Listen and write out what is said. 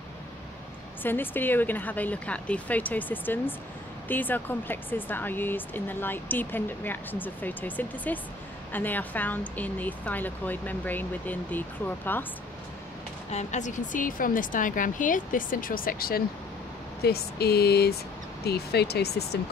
So in this video we're going to have a look at the photosystems. These are complexes that are used in the light-dependent reactions of photosynthesis, and they are found in the thylakoid membrane within the chloroplast. As you can see from this diagram here, this central section, this is the photosystem